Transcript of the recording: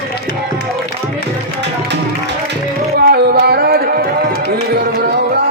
Bharat.